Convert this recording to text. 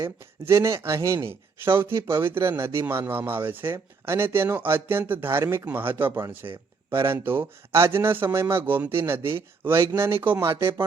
જેને અહીંની સૌથી પવિત્ર નદી માનવામાં આવે છે અને તેનું અત્યંત ધાર્મિક મહત્વ પણ છે. પરંતુ આજના સમયમાં ગોમતી નદી વૈજ્ઞાનિકો માટે પણ.